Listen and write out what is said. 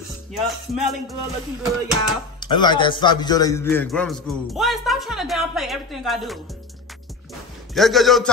Yep, smelling good, looking good, y'all. I like that sloppy Joe that used to be in grammar school. Boy, stop trying to downplay everything I do. That's because your